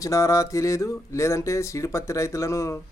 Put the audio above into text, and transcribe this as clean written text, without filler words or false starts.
తెలియదు, లేదంటే సీడిపత్తి రైతులను.